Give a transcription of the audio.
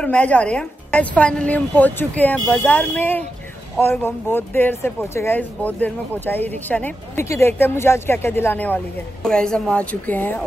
और मैं जा रहे हैं। गाइस फाइनली हम पहुंच चुके हैं बाजार में और हम बहुत देर से पहुंचे गाइस, बहुत देर में पहुंचा ई रिक्शा ने। देखिए देखते हैं मुझे आज क्या क्या दिलाने वाली है। गाइस हम आ चुके हैं।